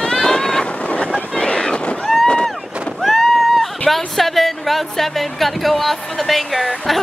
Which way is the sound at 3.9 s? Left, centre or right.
Centre.